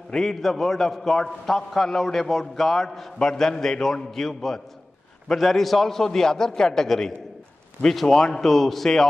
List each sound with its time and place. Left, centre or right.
0.1 s a man's voice: centre